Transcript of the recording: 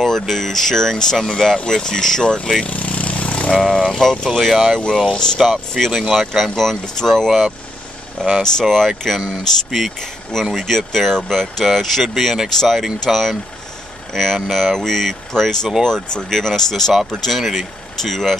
Forward to sharing some of that with you shortly. Hopefully I will stop feeling like I'm going to throw up so I can speak when we get there, but it should be an exciting time, and we praise the Lord for giving us this opportunity to